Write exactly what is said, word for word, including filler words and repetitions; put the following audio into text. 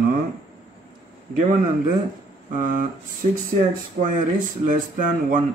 Given வந்து six x square is less than one.